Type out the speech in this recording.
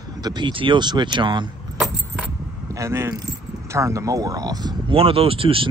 The PTO switch on and then turn the mower off. One of those two.